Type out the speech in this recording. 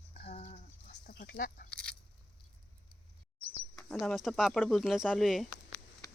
हा, मस्त फुटला. आता मस्त पापड भुजणं चालू आहे.